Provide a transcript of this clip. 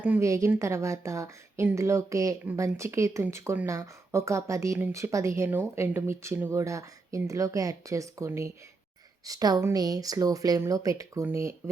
వేగిన తర్వాత ఇందులోకి మంచికి తుంచుకున్న ఒక 10 నుంచి 15 ఎండుమిర్చిని కూడా ఇందులోకి యాడ్ చేసుకొని స్టవ్ని స్లో ఫ్లేమ్లో పెట్టుకుని.